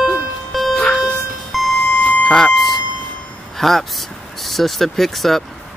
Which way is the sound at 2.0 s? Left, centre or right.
Left.